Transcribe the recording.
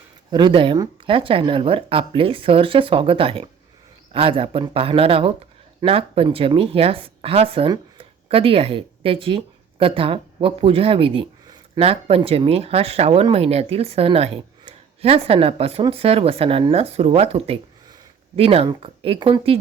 हृदयम ह्या चॅनलवर आपले सहर्ष स्वागत आहे. आज आपण पाहणार आहोत नागपंचमी हा सण कधी आहे, त्याची कथा व पूजाविधी. नागपंचमी हा श्रावण महिन्यातील सण आहे. ह्या सणापासून सर्व सणांना सुरुवात होते. दिनांक 29.